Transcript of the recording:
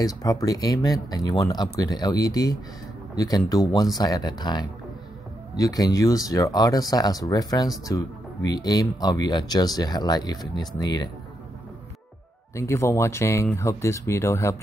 Is properly aimed and you want to upgrade to LED, you can do one side at a time. You can use your other side as a reference to re-aim or readjust your headlight if it is needed. Thank you for watching. Hope this video helped.